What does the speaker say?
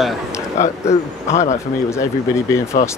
The highlight for me was everybody being fast.